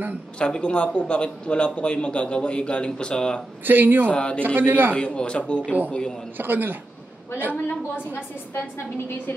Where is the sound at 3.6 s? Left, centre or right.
Right.